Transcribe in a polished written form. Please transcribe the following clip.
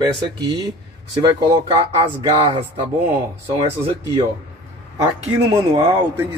Peça aqui, você vai colocar as garras, tá bom? Ó, são essas aqui, ó. Aqui no manual tem